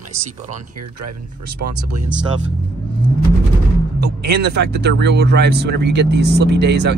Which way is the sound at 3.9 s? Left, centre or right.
Right.